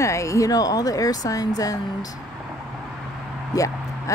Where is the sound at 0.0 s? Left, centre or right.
Left.